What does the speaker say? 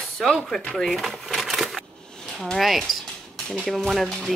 So quickly. All right, I'm gonna give him one of